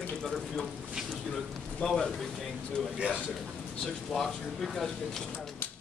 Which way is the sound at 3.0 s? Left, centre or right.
Right.